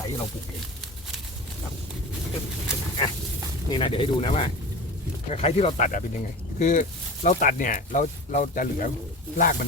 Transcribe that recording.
เราปลูกเอง ครับ อ่ะ นี่นะเดี๋ยวให้ดูนะว่า ตะไคร้ที่เราตัดอะเป็นยังไง คือเราตัดเนี่ยเราจะเหลือรากมัน